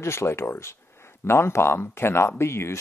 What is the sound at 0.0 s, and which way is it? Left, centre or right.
Speech, left.